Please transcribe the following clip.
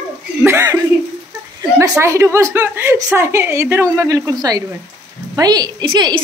मैं साइड ऊपर साइड इधर हूँ, मैं बिल्कुल साइड में। भाई इसके।